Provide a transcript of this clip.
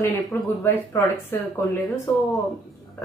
నేను ఎప్పుడు good vibes products కొనలేదు. సో.